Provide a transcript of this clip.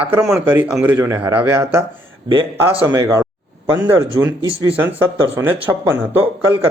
આક્રમણ કરી અંગ્રેજોને હરાવ્યા હતા. બે, આ સમયગાળો 15 જૂન ઈસવીસન 1756 હતો. કલકત્તા.